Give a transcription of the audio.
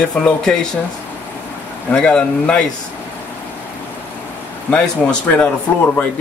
Different locations. And I got a nice, nice one straight out of Florida right